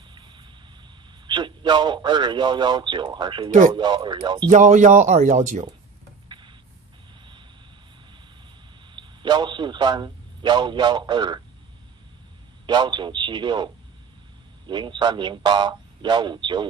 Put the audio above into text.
是12119还是11219？ 11219。 143112197603081595。